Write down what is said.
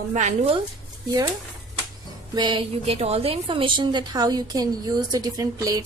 Manual here, where you get all the information that how you can use the different plates.